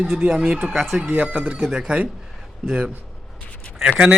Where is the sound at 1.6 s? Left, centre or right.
Centre.